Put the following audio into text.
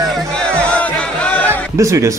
This video is